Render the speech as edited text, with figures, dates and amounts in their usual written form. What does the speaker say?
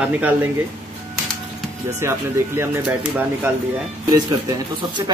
बाहर निकाल लेंगे। जैसे आपने देख लिया, हमने बैटरी बाहर निकाल दिया है। प्रेस करते हैं तो सबसे